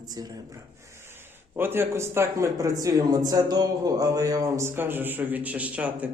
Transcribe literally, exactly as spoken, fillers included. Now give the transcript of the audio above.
Ці ребра. От якось так ми працюємо. Це довго, але я вам скажу, що відчищати.